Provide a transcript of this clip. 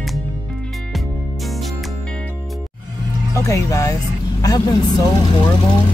Okay, you guys, I have been so horrible.